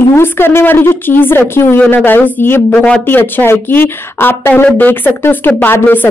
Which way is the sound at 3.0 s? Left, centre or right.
Left.